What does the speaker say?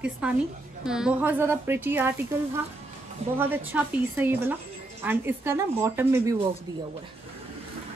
पाकिस्तानी बहुत ज़्यादा pretty article था, बहुत अच्छा पीस है ये वाला। एंड इसका ना बॉटम में भी वर्क दिया हुआ है।